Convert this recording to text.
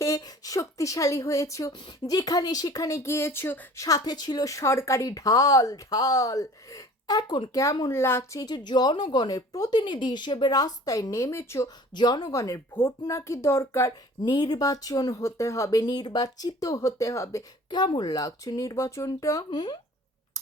শক্তিশালী হয়েছো, যেখানে সেখানে গিয়েছো, সাথে ছিল সরকারি ঢাল ঢাল। এখন কেমন লাগছে? এই যে জনগণের প্রতিনিধি হিসেবে রাস্তায় নেমেছো, জনগণের ভোট নাকি দরকার, নির্বাচন হতে হবে, নির্বাচিত হতে হবে। কেমন লাগছে নির্বাচনটা? হুম?